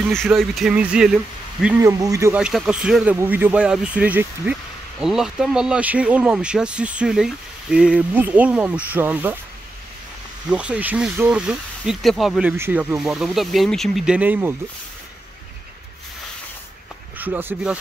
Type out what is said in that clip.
Şimdi şurayı bir temizleyelim. Bilmiyorum bu video kaç dakika sürer de bu video bayağı bir sürecek gibi. Allah'tan vallahi şey olmamış ya, siz söyleyin. Buz olmamış şu anda. Yoksa işimiz zordu. İlk defa böyle bir şey yapıyorum bu arada. Bu da benim için bir deneyim oldu. Şurası biraz